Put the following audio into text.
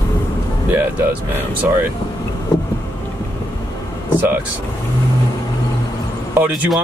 Yeah, it does, man. I'm sorry. It sucks. Oh, did you want